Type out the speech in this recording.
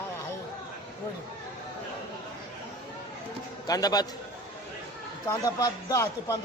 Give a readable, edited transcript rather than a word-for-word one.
आहे रोज. कांदापात? कांदा पात 10 ते 15.